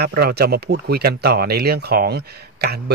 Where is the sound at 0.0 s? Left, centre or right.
Right.